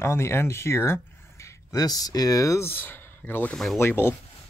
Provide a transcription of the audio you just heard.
On the end here, this is, I gotta look at my label.